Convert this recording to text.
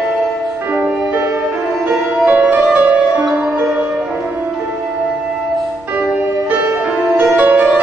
(no speech)